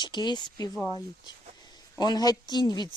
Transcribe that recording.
Пташки співають. Он геть тінь від.